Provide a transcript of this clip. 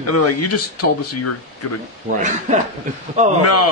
And they're like, you just told us you were going to... Right. Oh. No.